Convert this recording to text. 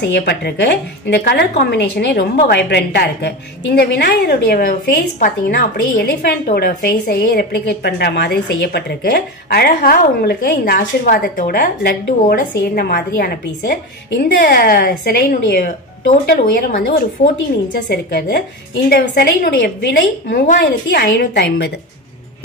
செய்யப்பட்டிருக்கு. இந்த கலர் காம்பினேஷனே ரொம்ப வைப்ரண்டா இருக்கு. இந்த விநாயகருடைய ஃபேஸ் பார்த்தீங்கன்னா அப்படியே எலிஃபென்ட்டோட ஃபேஸையே ரெப்ளிகேட் பண்ற மாதிரி செய்யப்பட்டிருக்கு. அழகா உங்களுக்கு இந்த ஆசீர்வாதத்தோட லட்டுவோட சேர்ந்த மாதிரியான பீஸு. இந்த சிலையினுடைய டோட்டல் உயரம் வந்து ஒரு 14 இன்ச்சஸ் இருக்குது. இந்த சிலையினுடைய விலை 3550.